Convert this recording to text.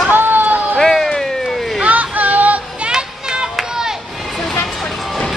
Oh! Hey! Uh-oh, that's not good. So is that 20?